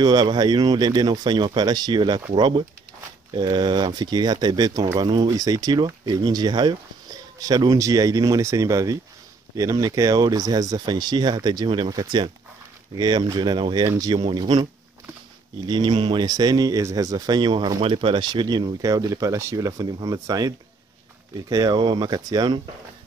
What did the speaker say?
Apvaha inu lende na ufanyiwa palashio la kurwabwe. Amfikiri hata ibeton pvanu isaitilwa, nyindji yahayo. Sha ndo ndjia ili nimwoneseni mbapvi namna ikayao nde ze hazi zafanyishiha hata idje hundre makati yanu. Nge ngamdjo enda na uheya ndjio moni hunu. Ili nimwoneseni eze hazi zafanyiwa harumwa le palashio linu, ikayao nde le palashio la fundi Muhammad Said. Ikayao makati yanu